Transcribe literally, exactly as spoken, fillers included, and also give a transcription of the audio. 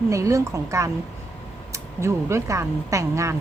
ในเรื่องของการ อยู่ด้วยกันแต่งงาน